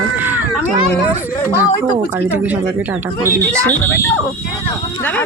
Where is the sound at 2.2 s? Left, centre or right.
Centre.